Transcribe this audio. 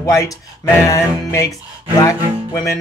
White man makes black women.